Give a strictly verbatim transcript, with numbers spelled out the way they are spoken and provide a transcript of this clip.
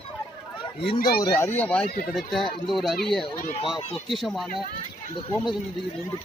இந்த ஒரு அரிய வாய்ப்பு கிடைத்த இந்த ஒரு அரிய ஒரு பொக்கிஷமான இந்த கோமதி நதியில் நின்று.